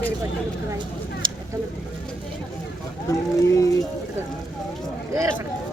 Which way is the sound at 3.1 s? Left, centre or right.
Centre.